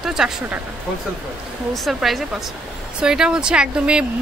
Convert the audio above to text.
400 টাকা হোলসেল প্রাইসে পাচ্ছে। সো এটা হচ্ছে একদমই।